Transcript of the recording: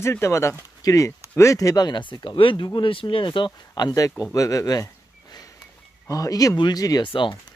때마다 길이 왜 대박이 났을까? 왜 누구는 10년에서 안 됐고 왜? 이게 물질이었어.